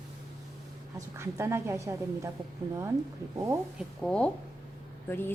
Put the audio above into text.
아주 간단하게 하셔야 됩니다. 복부는. 그리고 배꼽, 열이.